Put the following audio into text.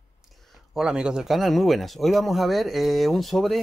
Hola amigos del canal, muy buenas. Hoy vamos a ver un sobre.